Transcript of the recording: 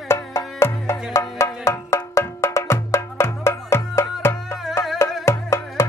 (no speech)